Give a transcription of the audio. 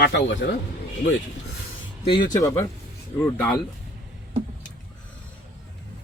বাটাও আছে না, বুঝেছি। তো এই হচ্ছে ব্যাপার। এগুলো ডাল।